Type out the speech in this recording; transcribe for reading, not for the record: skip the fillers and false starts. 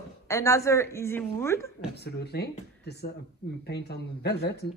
Another easy wood. Absolutely. This paint on velvet.